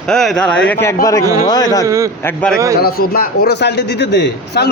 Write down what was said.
এই দাঁড়া, একে একবারে খাবো। এই থাক, একবারে খাবো। শালা চোদ না, ওরে সাইডে দিতে দে।